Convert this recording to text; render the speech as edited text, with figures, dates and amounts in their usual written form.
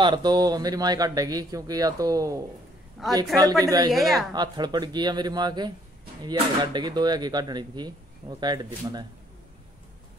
तो मेरी माँ ही काटेगी, क्योंकि या तो एक साल की ब्याह है, हाथड़ पड़ गई है मेरी माँ के, या काटेगी, दो या की काटनी थी वो काट दी मैंने।